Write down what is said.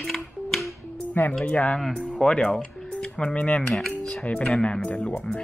แน่นหรือยังเพราะว่าเดี๋ยวถ้ามันไม่แน่นเนี่ยใช้ไปนานๆมันจะหลวมนะ